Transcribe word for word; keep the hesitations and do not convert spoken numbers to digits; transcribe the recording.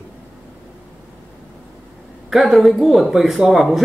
Кадровый голод, по их словам, уже